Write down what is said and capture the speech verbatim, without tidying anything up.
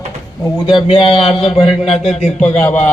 मग उद्या मी अर्ज भरेन ना तर दीपक आबा.